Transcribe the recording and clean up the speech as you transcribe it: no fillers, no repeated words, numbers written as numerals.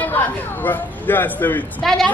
Ngwa, yeah, stay with. Daddy.